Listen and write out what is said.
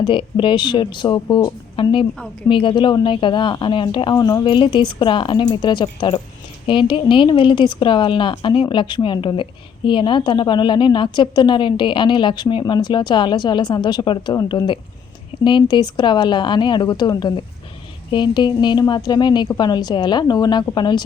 అదే బ్రష్, సోపు అన్నీ మీ గదిలో ఉన్నాయి కదా అని అంటే, అవును వెళ్ళి తీసుకురా అని మిత్ర చెప్తాడు. ఏంటి నేను వెళ్ళి తీసుకురావాలనా అని లక్ష్మి అంటుంది. ఈయన తన పనులని నాకు చెప్తున్నారేంటి అని లక్ష్మి మనసులో చాలా చాలా సంతోషపడుతూ ఉంటుంది. నేను తీసుకురావాలా అని అడుగుతూ ఉంటుంది. ఏంటి నేను మాత్రమే నీకు పనులు చేయాలా, నువ్వు నాకు పనులు